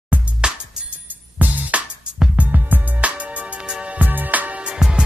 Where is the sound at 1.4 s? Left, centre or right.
Right.